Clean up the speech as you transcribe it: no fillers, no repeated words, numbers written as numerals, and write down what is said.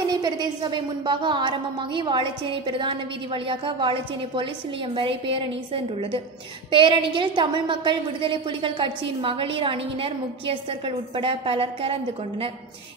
பிரதேச சபை முன்பாக ஆரம்பமாகி வாழைச்சேனை பிரதான வீதி வழியாக வாழைச்சேனை போலீஸ் நிலையம் வரை பேரணி சென்றுள்ளது. பேரணியில் தமிழ் மக்கள் விடுதலை புலிகள் கட்சியின் மகளிர் அணியினர், முக்கியஸ்தர்கள் உட்பட பலர் கலந்து கொண்டனர்.